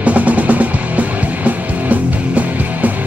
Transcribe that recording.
(no speech)